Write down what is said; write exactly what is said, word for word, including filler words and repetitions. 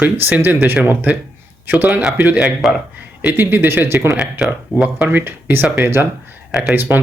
Shenzhen দেশের মধ্যে। সুতরাং আপনি যদি একবার এই তিনটি দেশের যে কোনো একটা work permit visa পেয়ে যান, একটা স্পন্সর।